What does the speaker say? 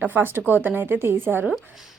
First కోతనైతే తీశారు.